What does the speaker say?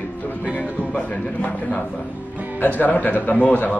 Terus pengen ketemu Pak Ganjar, emang kenapa? Kan sekarang udah ketemu sama